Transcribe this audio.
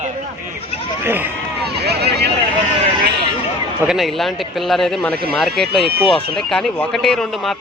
ఓకేనా, ఇలాంటి పిల్ల అనేది మనకి మార్కెట్లో ఎక్కువ వస్తుంది. కానీ 1-2 మాత్రం.